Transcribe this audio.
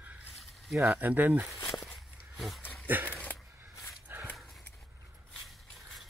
Yeah, and then.